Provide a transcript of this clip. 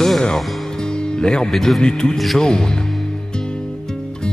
Heures, l'herbe est devenue toute jaune.